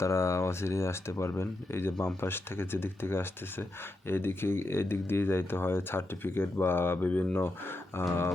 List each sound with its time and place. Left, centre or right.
0.0 s speech: left